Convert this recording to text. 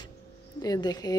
ये देखे।